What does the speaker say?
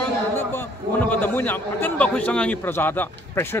ꯉꯝꯅꯕ ꯍꯣꯠꯅꯕꯗ ꯃꯣꯏꯅ ꯌꯥꯝ ꯑꯀꯟꯕ ꯑꯩꯈꯣꯏ ꯆꯉꯥꯡꯒꯤ ꯄ꯭ꯔꯖꯥꯗ ꯄ꯭ꯔꯦꯁꯔ꯫